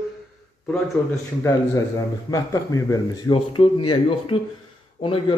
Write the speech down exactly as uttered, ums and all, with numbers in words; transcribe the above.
Bura gördüyünüz kimi, dəyərli izləyicilərimiz, mətbəx mebelimiz yoxdur. Niyə yoxdur? Ona görə.